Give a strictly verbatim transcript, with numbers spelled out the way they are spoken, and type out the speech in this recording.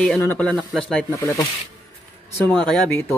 Ano na pala, naka-flashlight na pala to. So mga kayabi, ito.